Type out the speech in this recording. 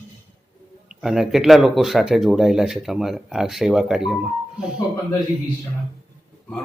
અને કેટલા લોકો સાથે જોડાયેલા છે તમારા આ સેવા કાર્યમાં? લગભગ 15થી 20 જણા.